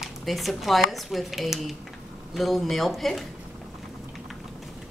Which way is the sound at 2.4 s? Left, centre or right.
Centre.